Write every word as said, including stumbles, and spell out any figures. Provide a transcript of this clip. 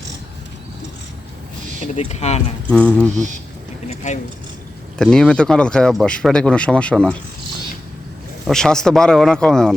এটা দিয়ে খা না। হুম হুম হুম। এখানে খাইব। তা নিয়মিত কাঁঠাল খায় অভ্যাস, পেটে কোনো সমস্যা না, ওর স্বাস্থ্য বাড়েও না কমেও না।